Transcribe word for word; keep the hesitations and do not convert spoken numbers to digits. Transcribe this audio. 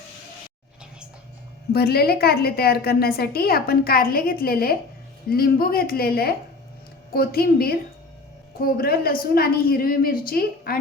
भरलेले कारले तयार करण्यासाठी आपण कारले घेतलेले, लिंबू घेतलेले, कोथिंबीर, खोबरं, लसूण आणि हिरवी मिरची. आणि.